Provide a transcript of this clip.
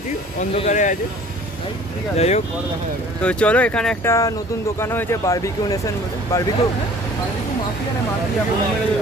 অন্ধকারে আছে। যাই হোক, তো চলো, এখানে একটা নতুন দোকান হয়েছে বারবিকিউ নেশন বলে। বারবিকিউ।